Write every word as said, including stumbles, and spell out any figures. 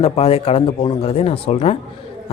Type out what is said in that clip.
அந்த பாதையை கடந்து போகணுங்கிறதையும் நான் சொல்கிறேன்.